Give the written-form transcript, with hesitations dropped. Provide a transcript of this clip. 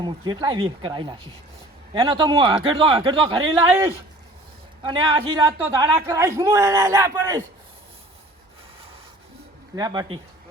હું કેટલાય વેહ કરાવી નાખીશ એને તો. હું આગળ તો ઘરે લાવીશ અને આશી રાત તો ધાડા કરાવીશ હું એને. લે પડીશ, લે બટી.